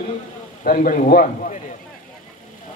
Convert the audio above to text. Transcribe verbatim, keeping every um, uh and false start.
Daringbadi one.